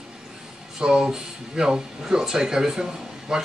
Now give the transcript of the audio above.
So, you know, we've got to take everything. Like